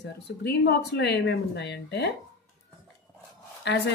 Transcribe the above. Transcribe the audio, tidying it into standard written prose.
so green బాక్స్లో ఏమేమి ఉన్నాయంటే, యాజ్ I